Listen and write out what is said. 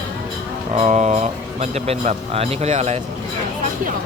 อ๋อ มันจะเป็นแบบอันนี้เขาเรียกอะไร ชาเขียว。